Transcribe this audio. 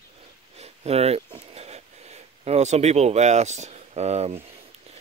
Alright. Well, some people have asked,